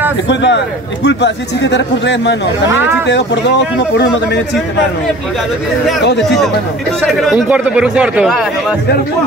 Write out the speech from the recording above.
Disculpa, disculpa, sí existe 3x3, mano. También existe 2x2, 1x1 también existe, mano. Todos existen, mano. Un cuarto por un cuarto.